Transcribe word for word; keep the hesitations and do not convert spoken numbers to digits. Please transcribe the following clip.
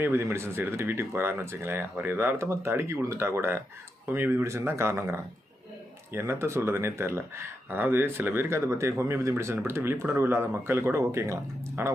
Homeopathy medicines எடுத்துகிட்டு வீட்டுக்கு போகிறாருன்னு வச்சுங்களேன், அவர் யதார்த்தமாக தடுக்கி விழுந்துட்டா கூட ஹோமியோபதி மெடிசன் தான் காரணங்கிறாங்க. என்னத்தை சொல்கிறதுனே தெரில. அதாவது சில பேருக்கு அதை பற்றி ஹோமியோபதி மெடிசனை பற்றி விழிப்புணர்வு இல்லாத மக்கள் கூட ஓகேங்களா, ஆனால்.